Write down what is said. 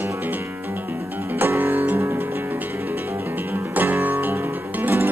(no speech)